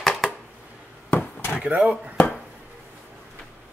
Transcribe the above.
Take it out.